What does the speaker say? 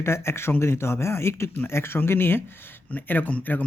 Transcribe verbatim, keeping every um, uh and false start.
এটা একসঙ্গে নিতে হবে, হ্যাঁ, একটু একটু না, একসঙ্গে নিয়ে মানে এরকম এরকম।